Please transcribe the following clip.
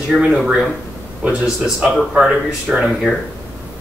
Your manubrium, which is this upper part of your sternum here.